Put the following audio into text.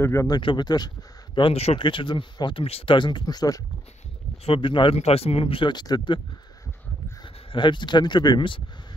Bir yandan köpekler. Bir anda şok geçirdim. Baktım ikisi Tyson tutmuşlar. Sonra birini ayırdım, Tyson bunu bir sefer kilitletti. Hepsi kendi köpeğimiz.